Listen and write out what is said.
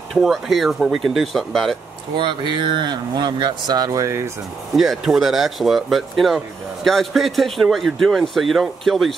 Tore up here where we can do something about it. Tore up here, and one of them got sideways, and yeah, tore that axle up. But you know, guys, pay attention to what you're doing so you don't kill these.